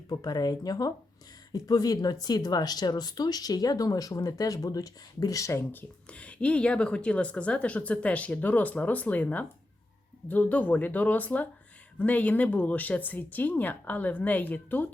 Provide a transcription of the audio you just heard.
Попереднього. Відповідно, ці два ще ростущі, я думаю, що вони теж будуть більшенькі. І я би хотіла сказати, що це теж є доросла рослина, доволі доросла. В неї не було ще цвітіння, але в неї тут.